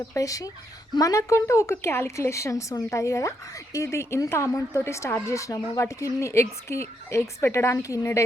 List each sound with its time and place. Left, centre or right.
0.1 s a woman's voice: left